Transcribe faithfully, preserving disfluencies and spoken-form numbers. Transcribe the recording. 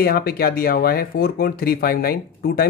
यहाँ पे क्या दिया हुआ है, four point three five nine two time.